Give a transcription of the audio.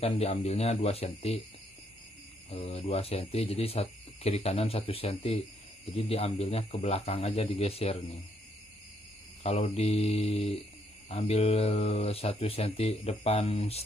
Kan diambilnya 2 cm, 2 cm, jadi kiri kanan 1 cm. Jadi diambilnya ke belakang aja, digeser nih. Kalau diambil 1 cm depan.